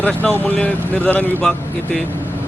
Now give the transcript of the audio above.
रचना व मूल्य निर्धारण विभाग येथे.